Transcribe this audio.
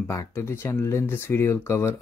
Back to the channel. In this video, we'll cover